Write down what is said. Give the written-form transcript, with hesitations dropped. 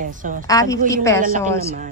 Pesos. Pag Ah, 50 yung malalaki pesos. Naman.